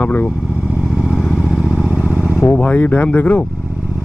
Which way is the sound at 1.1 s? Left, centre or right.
Centre.